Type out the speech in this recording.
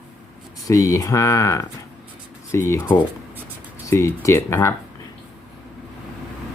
45 46 47นะครับ